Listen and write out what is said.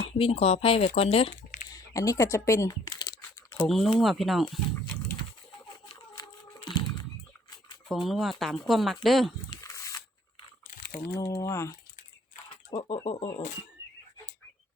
วินขออภัยไว้ก่อนเด้อ อันนี้ก็จะเป็น ผงนัวพี่น้อง ผงนัวตามความมักเด้อ ผงนัว โอ้โอ้โอ้โอ้โอ้